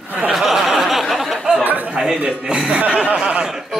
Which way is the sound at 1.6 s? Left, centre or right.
Right.